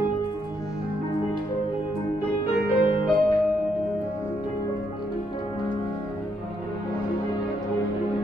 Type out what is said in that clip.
(no speech)